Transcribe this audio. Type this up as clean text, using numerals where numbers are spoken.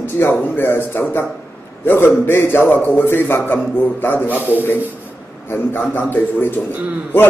之後，咁你啊走得。如果佢唔俾你走啊，告佢非法禁錮，打電話報警，係咁簡單對付呢種人。好啦。